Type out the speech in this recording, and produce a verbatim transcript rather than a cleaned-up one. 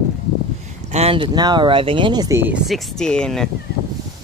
And now arriving in is the sixteen.